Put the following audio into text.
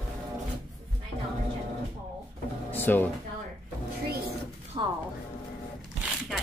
This is my Dollar General haul. So Dollar Tree haul. I got